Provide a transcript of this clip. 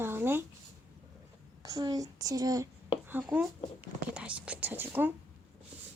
다음에 풀칠을 하고 이렇게 다시 붙여주고.